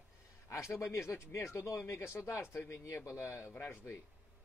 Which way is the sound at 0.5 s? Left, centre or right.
Left.